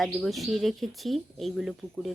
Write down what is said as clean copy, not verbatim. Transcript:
গাছ বসিয়ে রেখেছি, এইগুলো পুকুরে।